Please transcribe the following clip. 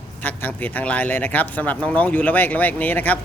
ทักทางเพจทางไลน์เลยนะครับสำหรับน้องๆอยู่ละแวกนี้นะครับ